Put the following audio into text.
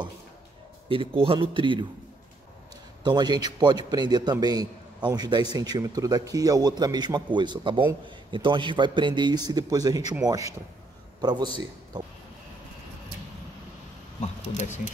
Ele corra no trilho. Então a gente pode prender também a uns 10 centímetros daqui e a outra a mesma coisa, tá bom? Então a gente vai prender isso e depois a gente mostra pra você. Tá? Marcou 10 centímetros.